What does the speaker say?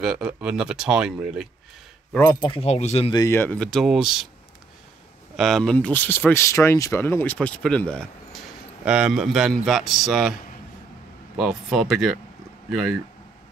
Of another time, really. There are bottle holders in the doors, and also this very strange bit. I don't know what you're supposed to put in there. And then that's well, far bigger, you know.